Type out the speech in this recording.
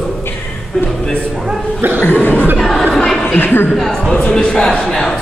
Of this one. That was my favorite though. What's in the trash now?